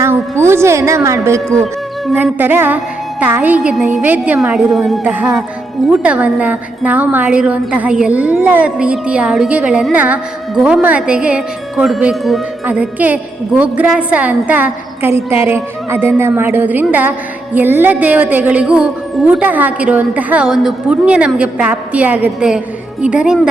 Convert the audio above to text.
ನಾವು ಪೂಜೆಯನ್ನು ಮಾಡಬೇಕು. ನಂತರ ತಾಯಿಗೆ ನೈವೇದ್ಯ ಮಾಡಿರುವಂತಹ ಊಟವನ್ನು, ನಾವು ಮಾಡಿರುವಂತಹ ಎಲ್ಲ ರೀತಿಯ ಅಡುಗೆಗಳನ್ನು ಗೋಮಾತೆಗೆ ಕೊಡಬೇಕು. ಅದಕ್ಕೆ ಗೋಗ್ರಾಸ ಅಂತ ಕರೀತಾರೆ. ಅದನ್ನು ಮಾಡೋದ್ರಿಂದ ಎಲ್ಲ ದೇವತೆಗಳಿಗೂ ಊಟ ಹಾಕಿರುವಂತಹ ಒಂದು ಪುಣ್ಯ ನಮಗೆ ಪ್ರಾಪ್ತಿಯಾಗುತ್ತೆ. ಇದರಿಂದ.